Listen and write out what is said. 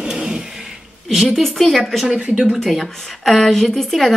J'ai testé, j'en ai pris deux bouteilles, hein. J'ai testé la